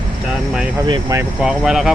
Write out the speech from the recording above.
จานใหม่พระเบรกใหม่ประกอบกันไว้แล้วครับ